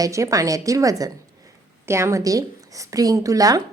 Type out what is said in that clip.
त्याचे पाण्यातील वजन. त्यामध्ये स्प्रिंग तुला.